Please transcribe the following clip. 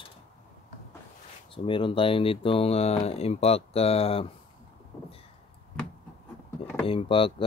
So meron tayong ditong impact.